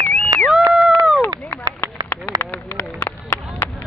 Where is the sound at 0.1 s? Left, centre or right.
Left.